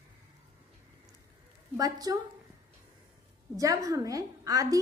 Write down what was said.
बच्चों, जब हमें आदि।